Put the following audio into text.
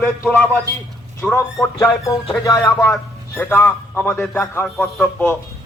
তোলাবাজি চরম পর্যায়ে পৌঁছে যায় আবার, সেটা আমাদের দেখার কর্তব্য।